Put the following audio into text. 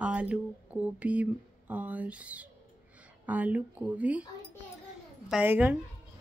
आलू गोभी और आलू गोभी बैगन।